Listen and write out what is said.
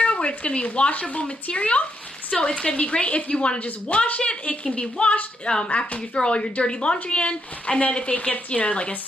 Where it's gonna be washable material. So it's gonna be great if you wanna just wash it. It can be washed after you throw all your dirty laundry in. And then if it gets, you know, like a